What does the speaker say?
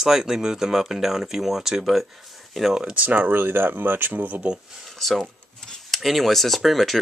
Slightly move them up and down if you want to, but you know, it's not really that much movable. So anyways, that's pretty much it.